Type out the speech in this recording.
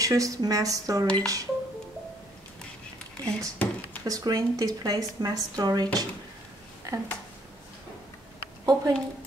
Choose mass storage, and the screen displays mass storage. And open.